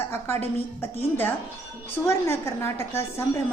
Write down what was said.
Academy ವತಿಯಿಂದ ಸುವರ್ಣ ಕರ್ನಾಟಕ ಸಂಭ್ರಮ.